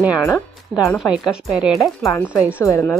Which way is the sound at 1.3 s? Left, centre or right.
Centre.